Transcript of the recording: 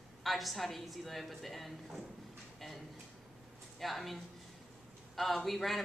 I just had an easy layup at the end, and yeah, I mean, we ran a